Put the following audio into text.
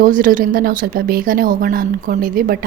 Close ಇರೋದ್ರಿಂದ ನಾವು ಸ್ವಲ್ಪ ಬೇಗನೆ ಹೋಗೋಣ ಅಂದ್ಕೊಂಡಿದ್ವಿ, ಬಟ್.